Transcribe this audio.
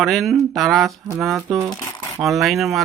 করেন তারা সাধারণত অনলাইনের।